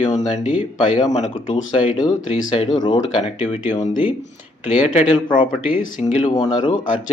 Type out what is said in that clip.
ఉందండి. పైగా మనకు two side, three side road connectivity ఉంది. Clear title property, single owner.